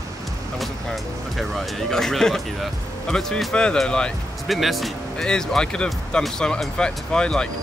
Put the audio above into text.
That wasn't planned. Okay, right, yeah, you got really lucky there. But to be fair though, like, it's a bit messy. It is. I could have done so much. In fact, if I like